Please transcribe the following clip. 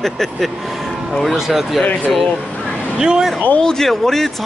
Oh, we're just here at the arcade. Getting too old. You ain't old yet. What are you talking?